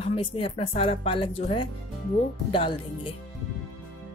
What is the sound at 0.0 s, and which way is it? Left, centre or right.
Speech, centre.